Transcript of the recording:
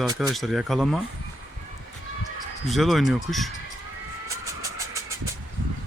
Arkadaşlar, yakalama. Güzel oynuyor kuş.